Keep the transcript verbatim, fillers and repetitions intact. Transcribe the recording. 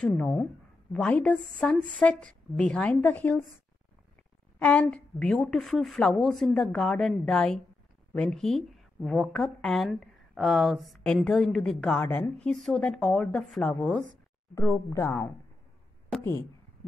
To know why does sun set behind the hills and beautiful flowers in the garden die? When he woke up and uh, entered into the garden, he saw that all the flowers dropped down. Okay.